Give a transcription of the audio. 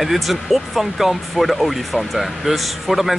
En dit is een opvangkamp voor de olifanten. Dus voordat mensen